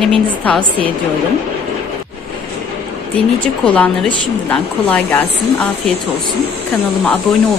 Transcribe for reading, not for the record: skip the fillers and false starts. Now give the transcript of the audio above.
Denemenizi tavsiye ediyorum. Deneyecek olanlara şimdiden kolay gelsin, afiyet olsun. Kanalıma abone olmayı